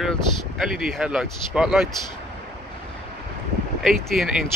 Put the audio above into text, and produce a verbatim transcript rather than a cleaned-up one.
L E D headlights and spotlights, eighteen inch.